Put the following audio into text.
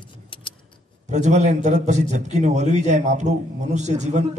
પ્રજ્વલે તરત પછી ઝપકીને ઓલવી જાય, એમ આપણું મનુષ્ય જીવન.